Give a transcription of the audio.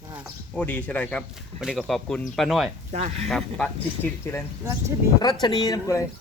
โอ้ดีใช่ไหมครับ วันนี้ก็ขอบคุณป้าน้อย จ้า ครับป้าชื่ออะไร รัชนี รัชนีน้ำกุอะไร